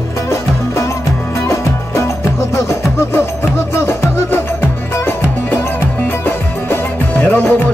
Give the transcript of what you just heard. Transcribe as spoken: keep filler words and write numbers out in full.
Tıkı tık tıkı tık tıkı tık tıkı tık. Erol Baba.